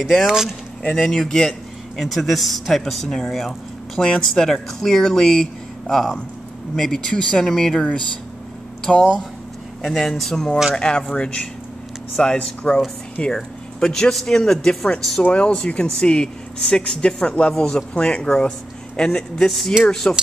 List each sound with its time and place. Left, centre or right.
0.3 s speech: centre
0.9 s speech: centre; by 12.8 s left
13.3 s speech: centre
15.3 s speech: centre